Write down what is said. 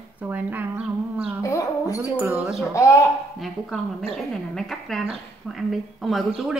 Sao em ăn nó không có biết lừa cái thôi. Nè của con là mấy cái này nè, mẹ cắt ra đó, con ăn đi. Con mời cô chú đi.